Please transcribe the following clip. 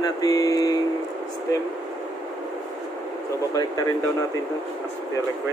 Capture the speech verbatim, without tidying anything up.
Nating stem. So babaliktarin daw natin to as per request.